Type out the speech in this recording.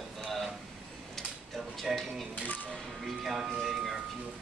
Of double checking and rechecking, recalculating our fuel.